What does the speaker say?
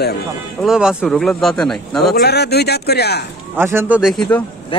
ওগুলো বাছুর, ওগুলো দাঁতে নাই না? ওগুলার দুই দাঁত করিয়া। আসেন তো দেখি তো।